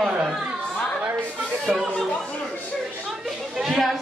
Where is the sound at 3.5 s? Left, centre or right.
Centre.